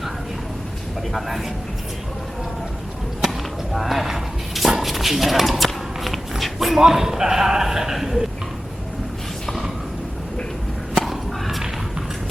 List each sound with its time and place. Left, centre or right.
1.1 s a man's voice: centre
3.2 s speech: centre
10.9 s a sound: centre